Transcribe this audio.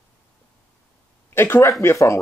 And correct me if I'm